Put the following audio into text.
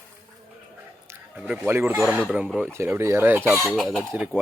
அப்படியே கோழி கூட திறந்து விட்றேன் ப்ரோ. சரி, அப்படியே இறைய சாப்பிடு, அதை சரி.